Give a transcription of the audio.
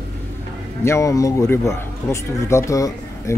Няма много риба, просто водата е